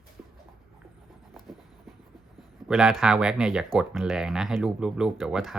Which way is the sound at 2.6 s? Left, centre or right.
Centre.